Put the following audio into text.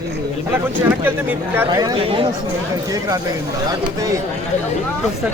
అలా కొంచెం వెనక్కి వెళ్తే మీకు క్లారిటీ. కేక్ రావట్లేదు.